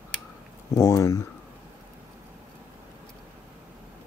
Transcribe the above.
1.